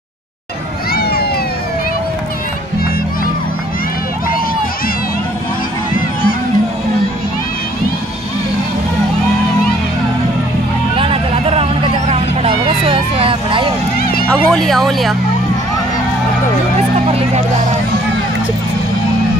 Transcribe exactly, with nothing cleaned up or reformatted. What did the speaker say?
गाना चला दो रावण का, जब रावण खड़ा होगा सोया सोया पड़ा यो। अब हो लिया हो लिया। इसका पर बैठ जा रहा है।